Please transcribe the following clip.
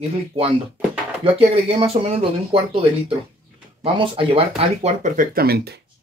ir licuando. Yo aquí agregué más o menos lo de un cuarto de litro. Vamos a llevar a licuar perfectamente.